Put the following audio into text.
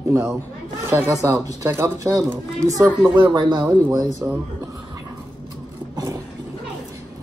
You know, check us out. Just check out the channel. We surfing the web right now anyway, so.